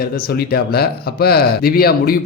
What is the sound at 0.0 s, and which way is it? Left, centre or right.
Speech, left.